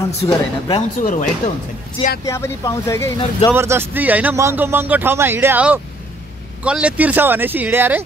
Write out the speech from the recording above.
Brown sugar होइन, brown sugar white त हुन्छ नि। चिया त्यहाँ पनि पाउँछ कि यिनीहरू जबरजस्ती होइन, महँगो महँगो ठाउँमा हिँड्या हो, कसले तिर्छ भनेपछि हिँड्या अरे।